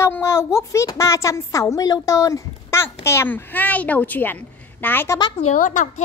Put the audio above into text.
Workfit 360 Newton, tặng kèm hai đầu chuyển. Đấy, các bác nhớ đọc thêm.